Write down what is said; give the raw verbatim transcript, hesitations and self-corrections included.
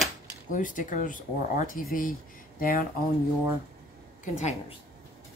glue stickers or R T V down on your containers.